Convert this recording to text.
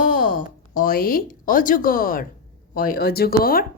অয় অজগর, অয় অজগর।